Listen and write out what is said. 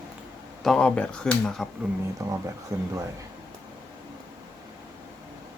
ต้องเอาแบตขึ้นนะครับ รุ่นนี้ต้องเอาแบตขึ้นด้วย